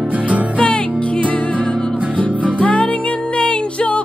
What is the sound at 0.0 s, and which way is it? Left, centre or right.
Music, right.